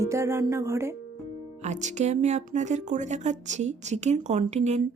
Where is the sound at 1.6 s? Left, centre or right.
Centre.